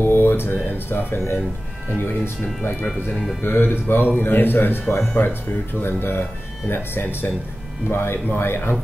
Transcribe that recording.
Chords and stuff, and your instrument like representing the bird as well, you know, so it's quite spiritual and in that sense. And my uncle.